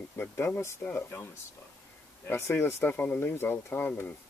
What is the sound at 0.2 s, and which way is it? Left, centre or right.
Speech, left.